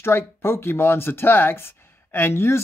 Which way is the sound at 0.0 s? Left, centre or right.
Left.